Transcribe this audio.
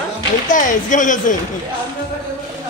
मिलता है इसके वजह से।